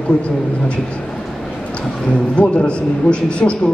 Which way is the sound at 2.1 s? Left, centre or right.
Left.